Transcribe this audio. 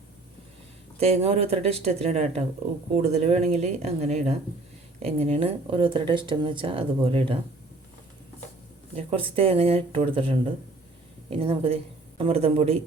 തേങ്ങ ഓരോരുത്തരുടെ ഇഷ്ടത്തിന് ഇടാം കേട്ടോ. കൂടുതൽ വേണമെങ്കിൽ അങ്ങനെ ഇടാം. എങ്ങനെയാണ് ഓരോരുത്തരുടെ ഇഷ്ടം എന്ന് വെച്ചാൽ അതുപോലെ ഇടാം. കുറച്ച് തേങ്ങ ഞാൻ ഇട്ട് കൊടുത്തിട്ടുണ്ട്. ഇനി നമുക്കിത് അമൃതം പൊടി.